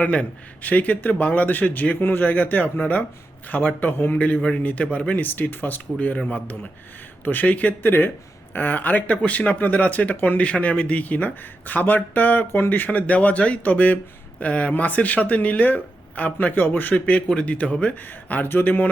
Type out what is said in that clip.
নেন, সেই ক্ষেত্রে বাংলাদেশের যে কোনো জায়গাতে আপনারা খাবারটা হোম ডেলিভারি নিতে পারবেন স্টেড ফাস্ট কুরিয়ারের মাধ্যমে। তো সেই ক্ষেত্রে আরেকটা কোশ্চেন আপনাদের আছে, এটা কন্ডিশনে আমি দিই কি না। খাবারটা কন্ডিশনে দেওয়া যায়, তবে মাছের সাথে নিলে আপনাকে অবশ্যই পে করে দিতে হবে। আর যদি মনে